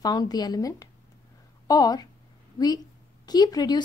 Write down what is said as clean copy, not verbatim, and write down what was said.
Found the element, or we keep reducing.